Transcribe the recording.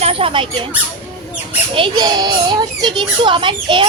সবাইকে। এই যে এ হচ্ছে কিন্তু আমার, এ।